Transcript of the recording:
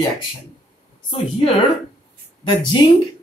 Reaction. So here the zinc